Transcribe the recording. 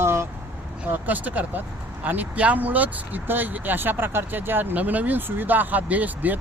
कष्ट करतात आणि त्यामुळंच इथं अशा प्रकारच्या ज्या नवीन नवीन सुविधा हा देश देत.